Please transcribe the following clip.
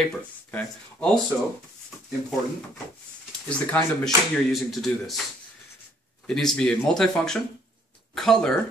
Paper. Okay. Also important is the kind of machine you're using to do this. It needs to be a multifunction, color.